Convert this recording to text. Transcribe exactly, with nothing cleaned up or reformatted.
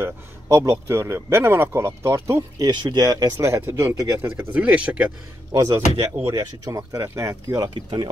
ablaktörlő. Benne van a kalaptartó, és ugye ezt lehet döntögetni ezeket az üléseket, azaz ugye óriási csomagteret lehet kialakítani.